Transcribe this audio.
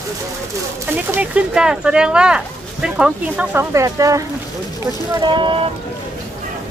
อันนี้ก็ไม่ขึ้นจ้าแสดงว่าเป็นของจริงทั้งสองแบบจ้า กดที่มาแล้ว